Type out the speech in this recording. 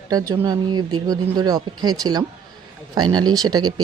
জন্য আমি দীর্ঘদিন ধরে অপেক্ষায় ছিলাম, ফাইনালি সেটাকে।